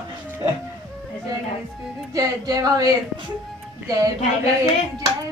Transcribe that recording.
जय गणेश, जय जय भावेश, जय भावेश।